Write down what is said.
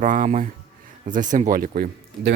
З символікою.